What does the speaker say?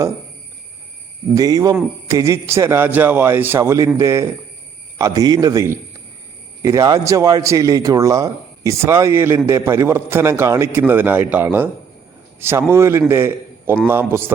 ദൈവം ത്യജിച്ച രാജാവായ ശൗലിന്റെ അധീനതയിൽ രാജവാഴ്ചയിലേക്കുള്ള ഇസ്രായേലിന്റെ പരിവർത്തനം കാണിക്കുന്നതിനായിട്ടാണ് ശമൂവേലിന്റെ ഒന്നാം പുസ്തകം.